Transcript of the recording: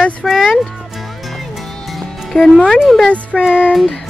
Best friend? Good morning, best friend.